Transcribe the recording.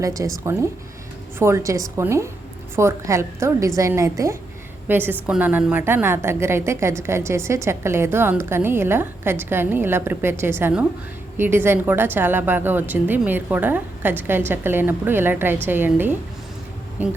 చేసుకొని ఫోల్డ్ చేసుకొని fork హెల్ప్తో design అయితే వేసేసుకున్నాను అనమాట. నా దగ్గర అయితే కజ్జికాయలు చేసే చెక్క లేదు, అందుకని ఇలా కజ్జికాయని ఇలా ప్రిపేర్ చేశాను. ఈ డిజైన్ కూడా చాలా బాగా వచ్చింది. మీరు కూడా కజ్జికాయలు చెక్క లేనప్పుడు ఇలా ట్రై చేయండి. ఇంకా.